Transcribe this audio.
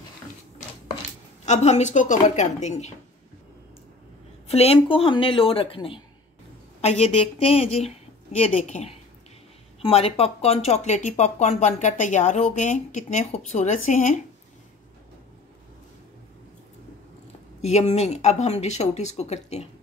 अब हम इसको कवर कर देंगे। फ्लेम को हमने लो रखना है। आइए देखते हैं जी, ये देखें हमारे पॉपकॉर्न, चॉकलेटी पॉपकॉर्न बनकर तैयार हो गए हैं। कितने खूबसूरत से हैं, यम्मी। अब हम डिश आउट इसको करते हैं।